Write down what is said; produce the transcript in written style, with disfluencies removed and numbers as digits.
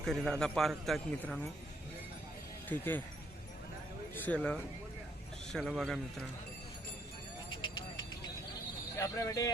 तरी दादा पारखतायत मित्रांनो. ठीक आहे. शेल शेल बघा मित्रांनो.